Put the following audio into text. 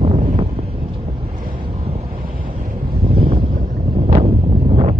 (no speech)